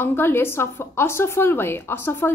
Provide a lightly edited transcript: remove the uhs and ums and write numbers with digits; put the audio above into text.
अङ्कलले असफल भए। असफल।